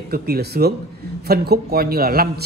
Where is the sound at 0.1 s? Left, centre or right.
Right.